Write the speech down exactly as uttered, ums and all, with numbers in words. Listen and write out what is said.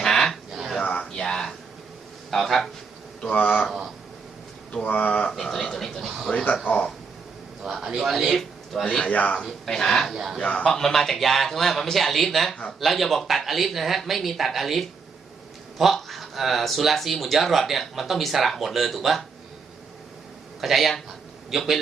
หา ยา ยา ยา ต่อครับ ตัว ตัว นี่ตัวนี้ตัวนี้ตัวนี้ ตัวนี้ตัดออก ตัวอลิฟ ตัวอลิฟ ตัวอลิฟ หายา ไปหา ยา ยา เพราะมันมาจากยาใช่ไหมมันไม่ใช่อาลิฟนะ ครับ แล้วอย่าบอกตัดอาลิฟนะฮะไม่มีตัดอาลิฟ เพราะเอ่อสุลาซีมุจารอดเนี่ยมันต้องมีสระหมดเลยถูกปะเข้าใจยัง ยกเว้น